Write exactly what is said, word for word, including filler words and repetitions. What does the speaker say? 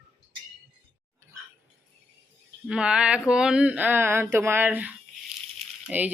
মা এখন তোমার এই।